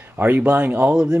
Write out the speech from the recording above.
Are you buying all of them?